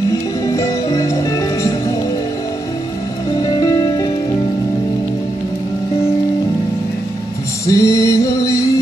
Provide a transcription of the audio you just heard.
To sing a.